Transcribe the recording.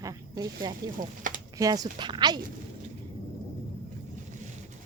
ค่ะนี่เครือที่6เครือสุดท้าย